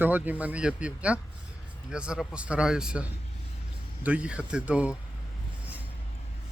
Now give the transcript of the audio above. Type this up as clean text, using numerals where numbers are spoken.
Сьогодні в мене є півдня. Я зараз постараюся доїхати до.